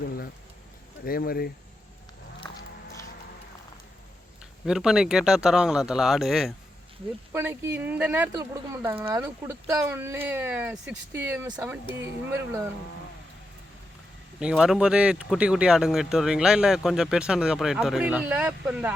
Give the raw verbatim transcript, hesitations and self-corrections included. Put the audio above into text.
இல்லை, அதே மாதிரி. விற்பனை கேட்டால் தருவாங்களா தல ஆடு? விற்பனைக்கு இந்த நேரத்தில் கொடுக்க மாட்டாங்கண்ணா. அதுவும் கொடுத்தா ஒன்று சிக்ஸ்டி செவன்ட்டி இது மாதிரி உள்ளதான் கொடுப்பாங்க. நீங்கள் வரும்போதே குட்டி குட்டி ஆடுங்க எடுத்து வருவீங்களா, இல்லை கொஞ்சம் பெருசானதுக்கப்புறம் எடுத்து வருவீங்களா? அப்படி இல்லை, இப்போ இந்த.